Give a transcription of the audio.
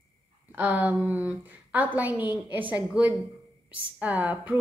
Outlining is a good proof.